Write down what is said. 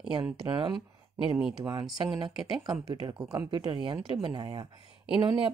यंत्रम निर्मितवान। संगणक कहते हैं कंप्यूटर को, कंप्यूटर यंत्र बनाया। इन्होंने।